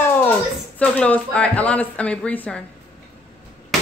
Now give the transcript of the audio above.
So close. All right, Bree's turn.